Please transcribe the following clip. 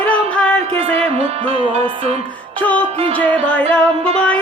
Herkese mutlu olsun. Çok yüce bayram bu bayram.